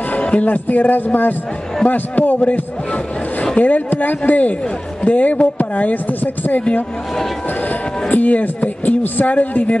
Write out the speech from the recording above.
En las tierras más pobres. Era el plan de Evo para este sexenio y usar el dinero.